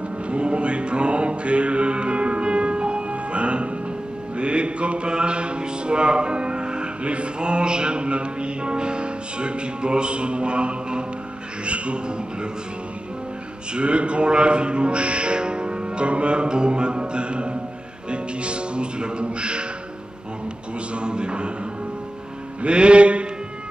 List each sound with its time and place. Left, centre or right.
0.3 s music: right
13.7 s music: right
20.9 s music: right
22.6 s music: right